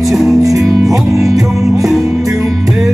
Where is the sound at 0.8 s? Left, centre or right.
Centre.